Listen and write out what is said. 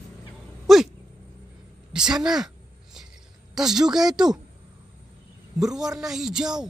Wih, di sana tas juga itu berwarna hijau.